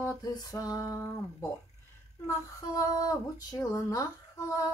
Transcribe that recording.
Самбо. Нахлобучила, нахлобучила.